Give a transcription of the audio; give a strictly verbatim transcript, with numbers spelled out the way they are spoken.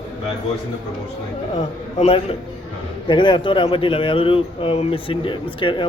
Bad ബോയ്സിന്റെ പ്രൊമോഷനായിട്ട്. ആ, നന്നായിട്ടുണ്ട്. ഞങ്ങൾക്ക് നേരത്തെ വരാൻ പറ്റിയില്ല. വേറൊരു miss India, miss K.